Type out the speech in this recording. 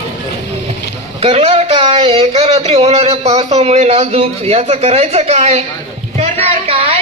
करणार काय? एका रात्री होणाऱ्या पावसामुळे नासधूस, याचं करायचं काय? करणार काय?